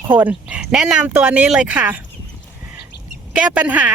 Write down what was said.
คน แนะนำตัวนี้เลยค่ะ แก้ปัญหา